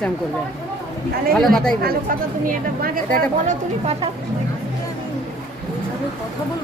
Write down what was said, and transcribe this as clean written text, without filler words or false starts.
করবে। ভালো কথাই। ভালো কথা, তুমি এটা বাঁকে বলো, তুমি কথা। কথা।